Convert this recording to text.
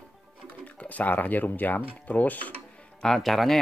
Searah jarum jam. Terus caranya.